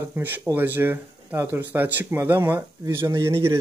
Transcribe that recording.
Olacağı, daha doğrusu daha çıkmadı ama vizyona yeni girecek.